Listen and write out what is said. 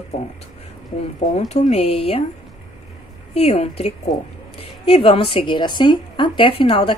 Ponto. Um ponto meia e um tricô. E vamos seguir assim até final da